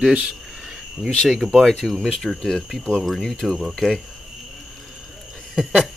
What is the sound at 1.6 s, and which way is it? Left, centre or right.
Speech, centre.